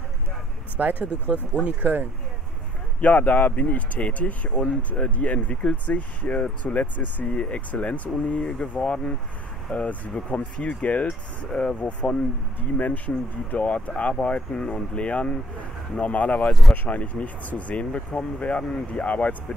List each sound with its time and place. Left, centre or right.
0.7 s speech: right
3.0 s speech: left
3.5 s speech: left
12.5 s speech: left
16.3 s speech: centre
16.7 s speech: left